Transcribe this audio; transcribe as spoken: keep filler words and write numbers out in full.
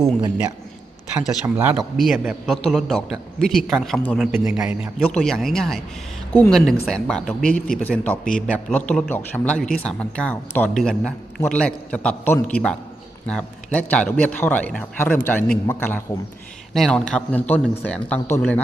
กู้เงินเนี่ย ท่านจะชำระดอกเบี้ยแบบลดต้นลดดอกเนี่ยวิธีการคำนวณมันเป็นยังไงนะครับ ยกตัวอย่างง่ายๆ กู้เงิน หนึ่งแสน บาท ดอกเบี้ย ยี่สิบสี่เปอร์เซ็นต์ต่อปี แบบลดต้นลดดอกชำระอยู่ที่ สามพันเก้าร้อย ต่อเดือนนะ งวดแรกจะตัดต้นกี่บาทนะครับ และจ่ายดอกเบี้ยเท่าไหร่นะครับ ถ้าเริ่มจ่าย หนึ่ง มกราคม แน่นอนครับ เงินต้น หนึ่งแสน ตั้งต้นไว้เลยนะ